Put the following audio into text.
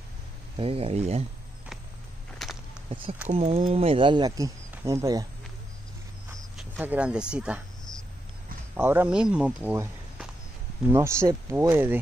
Oiga bien. Esto es como un humedal aquí. Ven para allá. Esa grandecita. Ahora mismo, pues, no se puede.